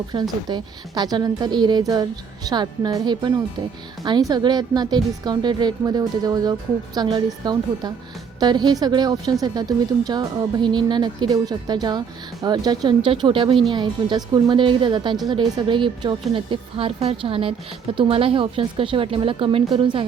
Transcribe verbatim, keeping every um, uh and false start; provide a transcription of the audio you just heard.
Options होते. त्याच्यानंतर eraser, sharpener हे पण होते आणि सगळे आहेत ना ते डिस्काउंटेड रेटमध्ये होते. जवळजवळ खूप चांगला डिस्काउंट होता. तर हे सगळे ऑप्शन्स आहेत ना, तुम्ही तुमच्या अ, बहिणींना नक्की देऊ शकता. ज्या अ, ज्या ज्यांच्या छोट्या बहिणी आहेत, म्हणजे स्कूलमध्ये वगैरे जातात, त्यांच्यासाठी हे सगळे गिफ्टचे ऑप्शन आहेत ते फार फार छान आहेत. तर तुम्हाला हे ऑप्शन्स कसे वाटले मला कमेंट करून सांगा.